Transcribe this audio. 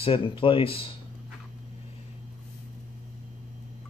Set in place.